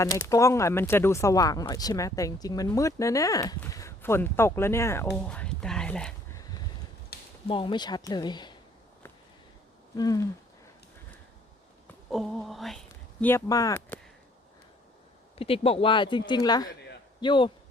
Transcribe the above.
ในกล้องอ่ะมันจะดูสว่างหน่อยใช่ไหมแต่จริงๆมันมืดนะเนี่ย ฝนตกแล้วเนี่ย โอ้ยตายแหละ มองไม่ชัดเลย โอ้ย เงียบมาก พี่ติ๊กบอกว่าจริง ๆ แล้ว อยู่